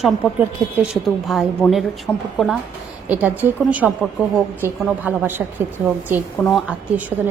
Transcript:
সম্পর্কের ক্ষেত্রে শুধু ভাই বোনের সম্পর্ক না, এটা যে কোনো সম্পর্ক হোক, যে কোনো ভালোবাসার ক্ষেত্রে হোক, যে কোনো আত্মীয় স্বজনের।